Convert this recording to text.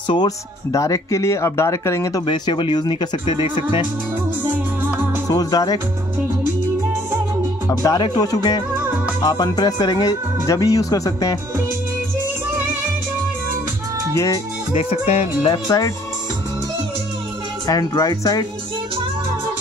Source direct के लिए आप डायरेक्ट करेंगे तो base table use नहीं कर सकते, देख सकते हैं सोर्स डायरेक्ट। अब डायरेक्ट हो चुके हैं, आप अनप्रेस करेंगे जब भी यूज़ कर सकते हैं। ये देख सकते हैं left side and right side.